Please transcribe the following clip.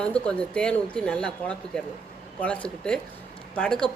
வந்து கொஞ்சம் தேன் ஊற்றி நல்லா குழப்பிக்கிறணும். குழச்சிக்கிட்டு படுக்க.